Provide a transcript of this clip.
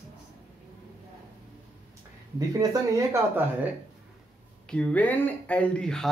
definition ये कहता है कि when